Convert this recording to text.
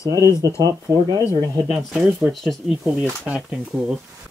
So that is the top floor, guys. We're going to head downstairs where it's just equally as packed and cool.